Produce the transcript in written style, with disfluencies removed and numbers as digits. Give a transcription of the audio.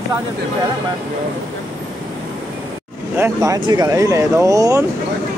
Tah hian thil kan ei leh dawn.